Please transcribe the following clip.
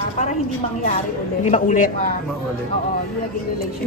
Para hindi mangyari ulit. Hindi maulit. Maulit. Oo, yung naging relationship.